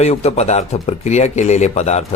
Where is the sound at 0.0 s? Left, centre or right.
Left.